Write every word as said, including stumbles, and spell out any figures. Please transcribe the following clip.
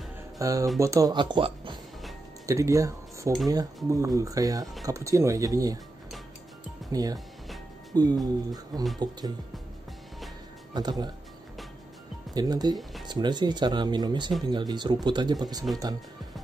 Uh, botol aqua. Jadi dia foamnya buh, kayak cappuccino ya jadinya ya. Ini ya, buh, empuk cuy. Mantap nggak? Jadi nanti sebenarnya sih cara minumnya sih tinggal diseruput aja pakai sedotan.